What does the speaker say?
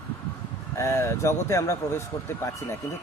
জগতে আমরা প্রবেশ করতে পারছি না। কিন্তু।